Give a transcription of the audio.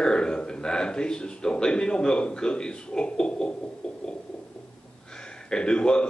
It up in 9 pieces. Don't leave me no milk and cookies. And do what?